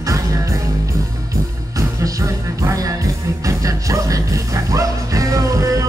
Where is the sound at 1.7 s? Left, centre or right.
Right.